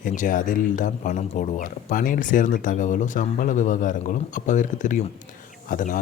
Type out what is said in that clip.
என்று அதில்தான் பணம் போடுவார். பணியில் சேர்ந்த தகவலும் சம்பள விவகாரங்களும் அப்பாவிற்கு தெரியும். அதனால்.